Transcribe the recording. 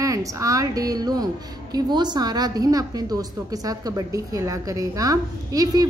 All day long, कि वो सारा दिन अपने दोस्तों के साथ कबड्डी खेला करेगा। If he